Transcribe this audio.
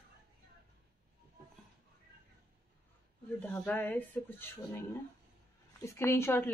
ये धागा है, इससे कुछ वो नहीं है। स्क्रीनशॉट।